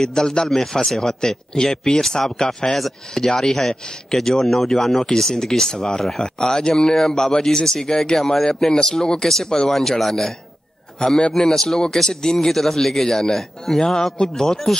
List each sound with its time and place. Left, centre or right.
0.0 s a man's voice: centre
11.0 s a man's voice: centre